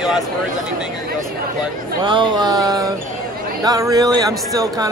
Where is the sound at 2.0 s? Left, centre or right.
Centre.